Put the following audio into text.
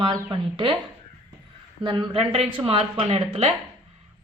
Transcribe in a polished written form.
Mark பண்ணிவிட்டு இந்த 2.5 inch mark பண்ண இடத்துல.